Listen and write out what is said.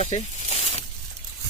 পাশে।